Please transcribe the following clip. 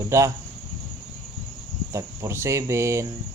Tag 47.